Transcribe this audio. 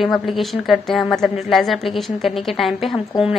cream application करते हैं, मतलब न्यूट्रलाइजर एप्लीकेशन करने के टाइम पे हम कोम